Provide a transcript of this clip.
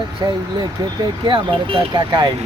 সেই লেখে টেকে আমার টাকা।